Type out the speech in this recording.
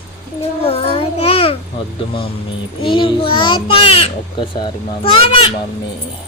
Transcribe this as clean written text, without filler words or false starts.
వద్దు mummy, please mummy, ఒక్కసారి mummy, వద్దు మమ్మీ.